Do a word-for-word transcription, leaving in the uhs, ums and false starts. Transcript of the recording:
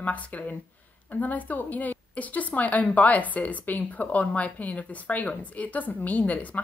Masculine. And then I thought, you know, it's just my own biases being put on my opinion of this fragrance. It doesn't mean that it's masculine.